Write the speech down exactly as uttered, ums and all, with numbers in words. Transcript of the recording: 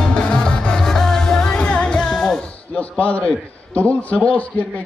Ay, ay, ay, ay. Tu voz, Dios Padre, tu dulce voz quien me